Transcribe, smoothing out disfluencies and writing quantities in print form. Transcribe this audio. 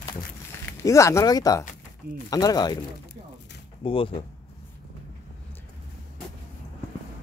이거 안 날아가겠다. 안 날아가, 이러면. 무거워서.